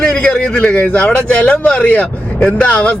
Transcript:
എനിക്കറിയത്തില്ല ഗൈസ്. അവിടെ ചെല്ലുമ്പോ അറിയാം എന്താ അവസ്ഥ.